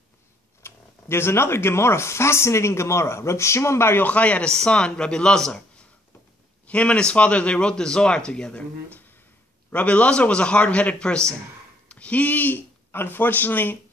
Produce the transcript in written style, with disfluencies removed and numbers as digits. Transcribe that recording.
There's another Gemara, fascinating Gemara. Rabbi Shimon Bar Yochai had a son, Rabbi Lazar. Him and his father, they wrote the Zohar together. Mm-hmm. Rabbi Lazar was a hard-headed person. He, unfortunately,